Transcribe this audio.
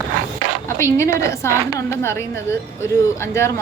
അപ്പോൾ ഇങ്ങനെ ഒരു സാധനം ഉണ്ടെന്ന് അറിയുന്നത് ഒരു 5-6.